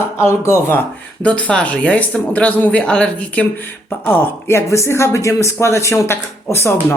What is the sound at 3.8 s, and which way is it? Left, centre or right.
Speech, left.